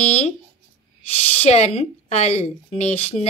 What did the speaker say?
National, national.